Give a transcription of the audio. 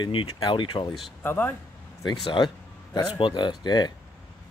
New Aldi trolleys. Are they? I think so. That's what the, yeah.